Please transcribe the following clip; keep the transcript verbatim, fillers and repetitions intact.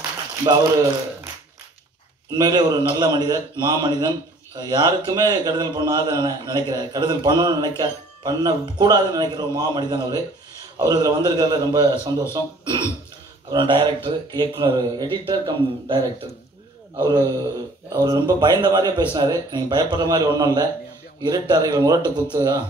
ரொம்ப அவர் உண்மையிலே ஒரு நல்ல மனிதர், மாமனிதன். யாருக்குமே கெடுதல் பண்ணாத நினை நினைக்கிற, கெடுதல் பண்ணணும்னு நினைக்க பண்ணக்கூடாதுன்னு நினைக்கிற ஒரு மா மனிதன் அவர். அவர் இதில் வந்திருக்கிறதுல ரொம்ப சந்தோஷம். அப்புறம் டைரக்டர், இயக்குனர், editor come director, அவர் அவர் ரொம்ப பயந்த மாதிரியே பேசினார். நீங்கள் பயப்படுற மாதிரி ஒன்றும் இல்லை. இருட்டு அறையில் முரட்டு குத்து.